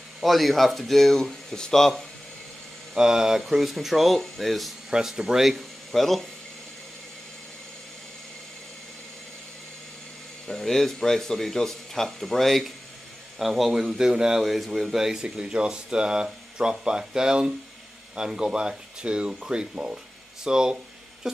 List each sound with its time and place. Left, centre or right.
0.2 s speech: centre
2.9 s speech: centre
4.9 s speech: centre
5.9 s speech: centre
10.4 s speech: centre